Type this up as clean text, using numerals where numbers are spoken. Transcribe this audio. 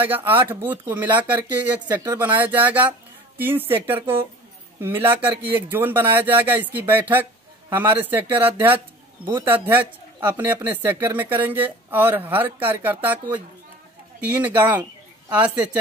8 booth को मिला करके एक सेक्टर बनाया जाएगा, 3 सेक्टर को मिला करके एक जोन बनाया जाएगा। इसकी बैठक हमारे सेक्टर अध्यक्ष, बूथ अध्यक्ष अपने अपने सेक्टर में करेंगे और हर कार्यकर्ता को 3 गांव आज से।